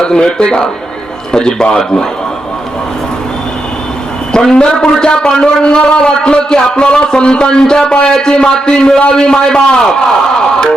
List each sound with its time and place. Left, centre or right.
0.0 s a man's voice: centre
4.3 s a man's voice: centre